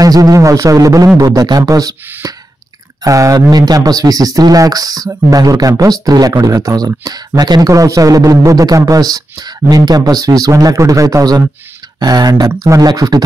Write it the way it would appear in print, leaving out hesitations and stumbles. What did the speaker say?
Science engineering also available in both the campus. Main campus fees is 3 lakhs, Bangalore campus 3,25,000. Mechanical also available in both the campus. Main campus fees 1,25,000 and 1,50,000.